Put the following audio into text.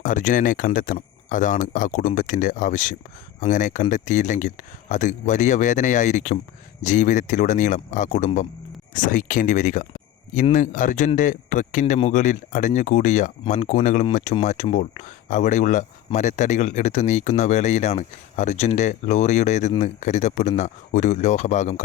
അർജുനനെ കണ്ടെത്തണം. അതാണ് ആ കുടുംബത്തിന്റെ ആവശ്യം. അങ്ങനെ കണ്ടെത്തിയില്ലെങ്കിൽ അത് വലിയ വേദനയായിരിക്കും ജീവിതത്തിലുടനീളം ആ കുടുംബം സഹിക്കേണ്ടി വരിക. ഇന്ന് അർജുന്റെ ട്രക്കിന്റെ മുകളിൽ അടഞ്ഞുകൂടിയ മൺകൂനകളും മറ്റും മാറ്റുമ്പോൾ അവിടെയുള്ള മരത്തടികൾ എടുത്തു നീക്കുന്ന വേളയിലാണ് അർജുന്റെ ലോറിയുടേതെന്ന് കരുതപ്പെടുന്ന ഒരു ലോഹഭാഗം.